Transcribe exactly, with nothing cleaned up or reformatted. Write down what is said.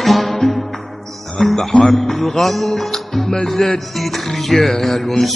بحر الغمق ما زاد رجال.